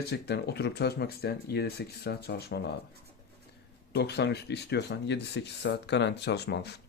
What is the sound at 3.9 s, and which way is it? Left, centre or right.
Speech, left.